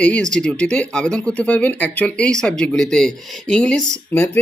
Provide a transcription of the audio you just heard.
এই ইনস্টিটিউটটিতে আবেদন করতে পারবেন। অ্যাকচুয়াল এই সাবজেক্টগুলিতে ইংলিশ, ম্যাথমেটিক্স।